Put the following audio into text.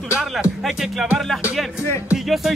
Hay que clavarlas bien. Y yo soy